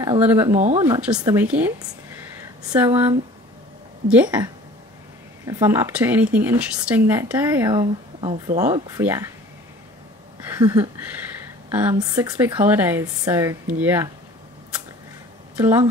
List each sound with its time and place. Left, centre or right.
0.0 s speech: centre
0.6 s speech: right
0.8 s speech: centre
4.1 s speech: centre
5.5 s speech: centre
10.6 s speech: centre
15.5 s speech: centre